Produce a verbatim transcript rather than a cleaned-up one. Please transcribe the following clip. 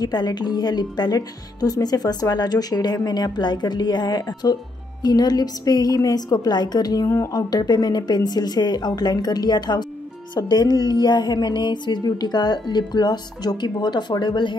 Palette ली है, lip palette, तो उसमें से फर्स्ट वाला जो शेड है मैंने अप्लाई कर लिया है। So inner lips पे ही मैं इसको अप्लाई कर रही हूँ, आउटर पे मैंने पेंसिल से आउटलाइन कर लिया था। सो then लिया है मैंने स्विस ब्यूटी का लिप ग्लॉस, जो कि बहुत अफोर्डेबल है।